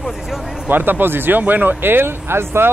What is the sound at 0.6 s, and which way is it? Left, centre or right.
Speech, right.